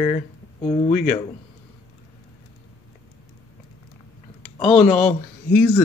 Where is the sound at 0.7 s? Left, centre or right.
Left.